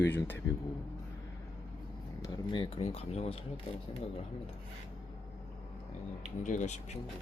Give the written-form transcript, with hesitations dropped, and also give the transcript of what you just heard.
요즘 탭이고 나름의 그런 감성을 살렸다고 생각을 합니다. 동제가 씹힌 거.